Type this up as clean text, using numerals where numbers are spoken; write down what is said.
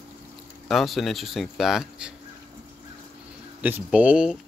Also, an interesting fact. This bowl